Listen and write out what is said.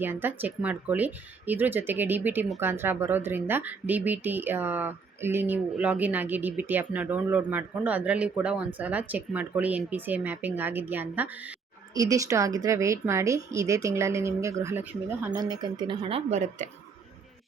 ಅಂತ ಚೆಕ್ ಮಾಡ್ಕೊಳ್ಳಿ. ಇದ್ರ ಜೊತೆಗೆ DBT ಮುಖಾಂತರ ಬರೋದ್ರಿಂದ DBT ಇಲ್ಲಿ ನೀವು ಲಾಗಿನ್ ಆಗಿ DBT ಆ್ಯಪ್ನ ಡೌನ್ಲೋಡ್ ಮಾಡಿಕೊಂಡು ಅದರಲ್ಲಿ ಕೂಡ ಒಂದು ಸಲ ಚೆಕ್ ಮಾಡ್ಕೊಳ್ಳಿ, NPCI mapping ಆಗಿದೆಯಾ ಅಂತ. ಇದಿಷ್ಟು ಆಗಿದ್ದರೆ ವೆಯ್ಟ್ ಮಾಡಿ, ಇದೇ ತಿಂಗಳಲ್ಲಿ ನಿಮಗೆ ಗೃಹಲಕ್ಷ್ಮಿದು 11ನೇ ಕಂತಿನ ಹಣ ಬರುತ್ತೆ.